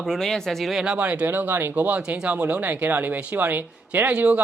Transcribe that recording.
ဘရူနိုရဲ့ဇက်စီတို့ရဲ့လှပတဲ့တွဲလုံးကနေဂိုးပေါက်ချင်းချောင်းမှုလုံးနိုင်ခဲ့တာလေးပဲရှိပါတယ်။ရဲတိုက်ကြီးတို့က